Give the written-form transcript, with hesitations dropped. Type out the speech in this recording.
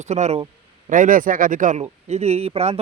చూస్తున్నారు రైల్వే శాఖ అధికారులు. ఇది ఈ ప్రాంతం.